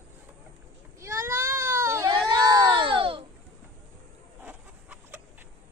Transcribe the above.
YOLO! YOLO!